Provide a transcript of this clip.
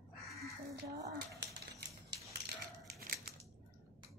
निकल जा।